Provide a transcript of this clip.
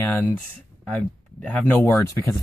And I have no words because